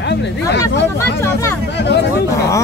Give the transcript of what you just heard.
Habla como macho, habla.